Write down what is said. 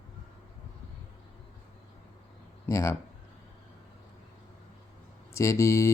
เนี่ยครับ JD.